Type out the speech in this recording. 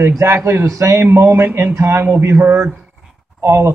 Exactly the same moment in time will be heard all.